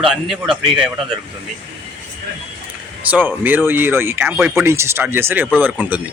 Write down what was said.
అన్నీ కూడా ఫ్రీగా ఇవ్వడం జరుగుతుంది. సో మీరు ఈ క్యాంప్ ఎప్పటి నుంచి స్టార్ట్ చేశారు, ఎప్పటి వరకు ఉంటుంది?